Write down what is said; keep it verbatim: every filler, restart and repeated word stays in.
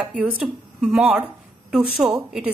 Used mod to show it is.